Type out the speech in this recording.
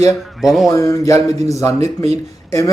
Bana o MM'in gelmediğini zannetmeyin.